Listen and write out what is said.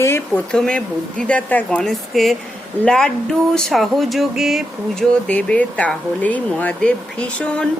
প্রথমে বুদ্ধিদাতা গণেশকে লাড্ডু সহযোগে পুজো দেবে, তাহলেই মহাদেব ভীষণ।